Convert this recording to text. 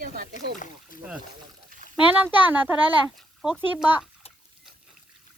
แม่น้ำจ้าน่ะเท่าไรแหละ60บ่?